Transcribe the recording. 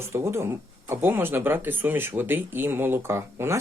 Воду, або можна брати суміш води і молока. У нас